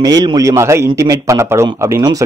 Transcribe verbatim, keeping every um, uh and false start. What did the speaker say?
Mail மூலியமாக intimate பண்ணப்படும் அப்படின்னு.